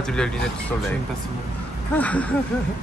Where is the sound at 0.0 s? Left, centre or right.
Centre.